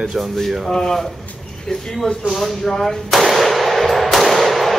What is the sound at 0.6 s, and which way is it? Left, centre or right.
Speech, centre.